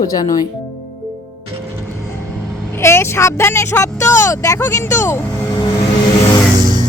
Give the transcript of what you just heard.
সোজা নয়। এ সাবধানে সব তো দেখো কিন্তু।